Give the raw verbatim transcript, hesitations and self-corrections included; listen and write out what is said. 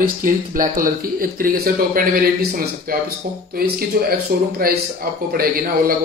Stealth black colour की, एक तरीके से top and variant भी समझ सकते हो आप इसको। तो इसकी जो ex showroom price आपको पड़ेगी ना वो लगभग।